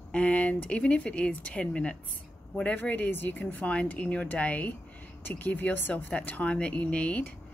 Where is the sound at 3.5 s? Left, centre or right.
Left.